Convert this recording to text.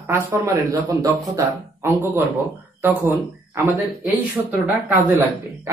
ট্রান্সফরমারের যখন দক্ষতার অঙ্ক করব তখন আমাদের এই সূত্রটা কাজে লাগবে।